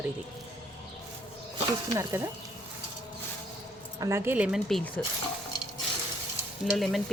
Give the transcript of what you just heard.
ఇది చూస్తున్నారు కదా. అలాగే లెమన్ పీల్స్, ఇందులో లెమన్.